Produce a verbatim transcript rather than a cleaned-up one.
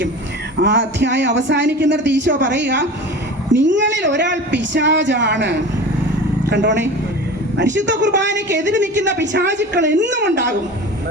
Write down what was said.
ആ അധ്യായം അവസാനിക്കുന്നിടത്ത് ഈശോ പറയുക, നിങ്ങളിൽ ഒരാൾ പിശാചാണ്. കണ്ടോണേ, പരിശുദ്ധ കുർബാനയ്ക്ക് എതിര് നിൽക്കുന്ന പിശാചുക്കൾ എന്നും ഉണ്ടാകും.